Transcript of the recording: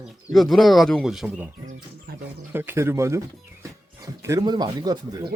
이거 누나가 가져온 거지 전부 다. 가져오고. 게르마늄? 게르마늄 아닌 것 같은데.